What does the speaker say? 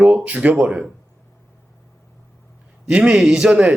죽여버려요. 이미 이전에